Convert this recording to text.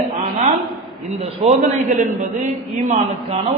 ஆனால் இந்த சோதனைகள் என்பது ஈமானுக்கான.